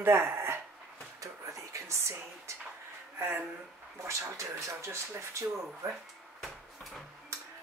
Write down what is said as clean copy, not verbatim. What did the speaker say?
There, I don't know whether you can see it. What I'll do is I'll just lift you over.